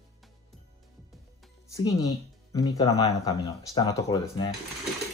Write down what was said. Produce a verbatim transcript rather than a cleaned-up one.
次に耳から前の髪の下のところですね。